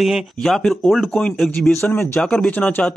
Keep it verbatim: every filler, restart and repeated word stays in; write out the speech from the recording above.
हैं या फिर old coin exhibition में जाकर बेचना चाहते।